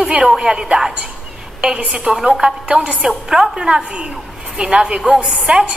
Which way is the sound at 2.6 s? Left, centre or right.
Right.